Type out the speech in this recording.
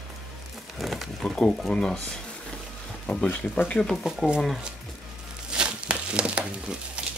Упаковка у нас обычный пакет упакована.